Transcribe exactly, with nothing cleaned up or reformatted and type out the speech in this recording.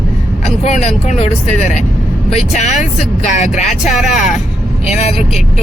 ಅನ್ಕೊಂಡು ಅನ್ಕೊಂಡು ಓಡಿಸ್ತಾ ಇದ್ದಾರೆ. ಬೈ ಚಾನ್ಸ್ ಗ್ರಾಚಾರ ಏನಾದರೂ ಕೆಟ್ಟು.